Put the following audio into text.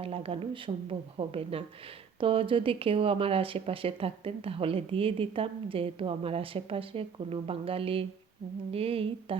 লাগানো সম্ভব হবে না। তো যদি কেউ আমার আশেপাশে থাকতেন তাহলে দিয়ে দিতাম, যেহেতু আমার আশেপাশে কোনো বাঙালি নেই।